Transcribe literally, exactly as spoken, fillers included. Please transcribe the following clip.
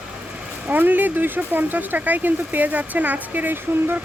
Only দুইশো পঞ্চাশ টাকায় কিন্তু পেয়ে যাচ্ছেন আজকের এই সুন্দর।